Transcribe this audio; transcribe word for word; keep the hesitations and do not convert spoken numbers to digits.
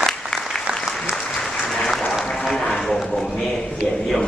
นางสาวพัฒนาวงศ์พรหมเมธเกียรตินิยม